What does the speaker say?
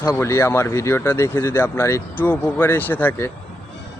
বলি, আমার ভিডিওটা দেখে যদি আপনার একটু উপকারে এসে থাকে।